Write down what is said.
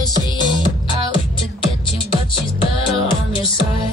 She ain't out to get you, but she's better on your side.